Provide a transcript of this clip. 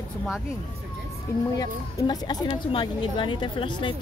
Sumaging. Inmuyak, imasi-asinan sumaging idwani tay flashlight.